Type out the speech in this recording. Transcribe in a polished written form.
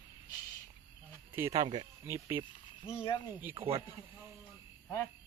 ที่ทำก็มีปี๊บ นี่ครับนี่ มีขวด ฮะ